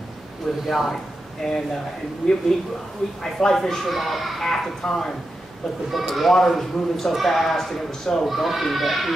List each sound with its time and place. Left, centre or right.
0.7 s speech: centre
5.9 s speech: centre
8.3 s speech: centre